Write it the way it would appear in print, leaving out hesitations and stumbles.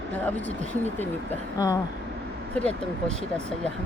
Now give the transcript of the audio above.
나 아버지도 힘이 드니까 어. 그랬던 곳이라서.